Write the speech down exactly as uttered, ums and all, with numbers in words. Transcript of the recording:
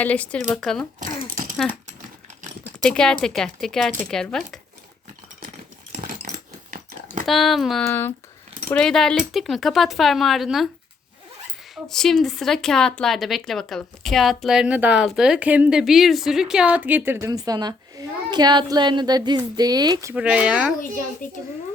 Yerleştir bakalım. Heh. Bak, teker teker teker teker bak. Tamam. Burayı da hallettik mi? Kapat fermuarını. Şimdi sıra kağıtlarda. Bekle bakalım. Kağıtlarını da aldık. Hem de bir sürü kağıt getirdim sana. Kağıtlarını da dizdik buraya. Koyacağım peki bunu?